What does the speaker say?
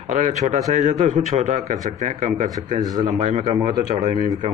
और अगर छोटा साइज है तो इसको छोटा कर सकते हैं, कम कर सकते हैं, जैसे लंबाई में कम होगा तो चौड़ाई में भी कम।